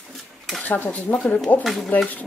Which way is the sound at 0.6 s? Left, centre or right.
Left.